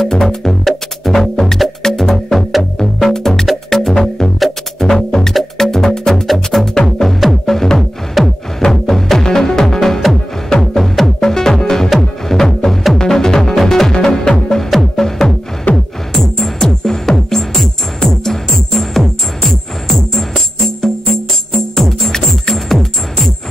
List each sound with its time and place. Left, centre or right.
0.1 s music: centre
4.9 s music: centre
7.0 s music: centre